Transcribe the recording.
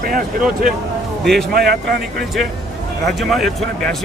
પ્રયાસ કર્યો છે. દેશમાં યાત્રા નીકળી છે, રાજ્યમાં 182.